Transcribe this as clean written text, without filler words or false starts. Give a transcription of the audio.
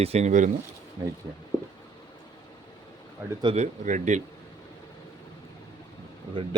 Design വരുന്ന നൈറ്റിയാണ്. അടുത്തത് റെഡിൽ, red.